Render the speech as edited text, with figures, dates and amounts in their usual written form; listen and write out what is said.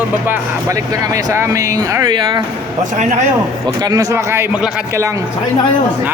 Baba, balik na kami sa aming area. O, sakay na kayo. Huwag ka na sumakay, maglakad ka lang. Sakay na kayo.